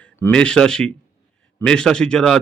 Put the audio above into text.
মেষ রাশি। মেষ রাশি যারা